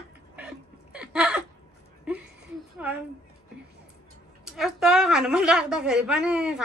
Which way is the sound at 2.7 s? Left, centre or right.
Centre.